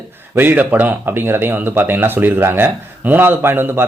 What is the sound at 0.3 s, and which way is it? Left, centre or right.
A man's voice, right.